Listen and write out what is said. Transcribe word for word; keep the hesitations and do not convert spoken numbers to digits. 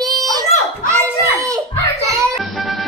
Oh no! Arjun! Arjun!